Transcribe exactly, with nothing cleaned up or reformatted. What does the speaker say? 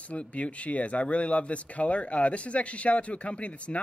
Absolute beaut she is. I really love this color. Uh, this is actually shout out to a company that's not